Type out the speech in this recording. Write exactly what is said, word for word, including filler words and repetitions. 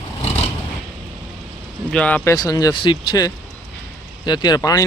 જો આ passenger ship છે, જે અત્યારે પાણી.